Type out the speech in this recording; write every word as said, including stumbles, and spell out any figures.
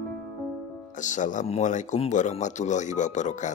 Assalamualaikum warahmatullahi wabarakatuh.